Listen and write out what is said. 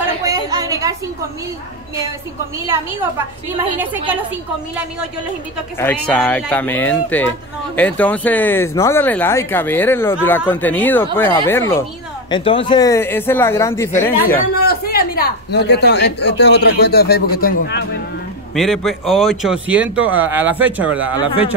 Solo puedes agregar 5000 amigos, pa. Imagínense que a los 5000 amigos yo los invito a que se vayan a darle like. Exactamente. Entonces, no darle like, a ver el contenido, pues, a verlo. Entonces, esa es la gran diferencia. No, no lo sigue, mira. No, es que esta es otra cuenta de Facebook que tengo. Ah, bueno. Mire, pues, 800 a la fecha, ¿verdad? A la fecha.